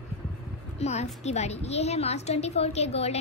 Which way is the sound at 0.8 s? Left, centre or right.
Left.